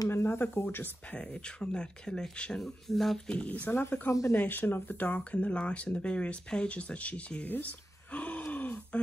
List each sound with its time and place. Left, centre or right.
0.1 s speech: left
1.1 s speech: centre
2.6 s speech: centre
3.3 s speech: left
4.3 s speech: left
7.5 s groan: left